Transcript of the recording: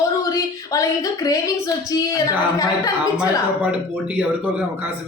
ఊరి వాళ్ళకి ఇంకా క్రేవింగ్స్ వచ్చి అంటే ఆ నాకు కరెక్ట్ అమ్మాయితో పాటు పోటీకి ఎవరికొకరికి అవకాశం.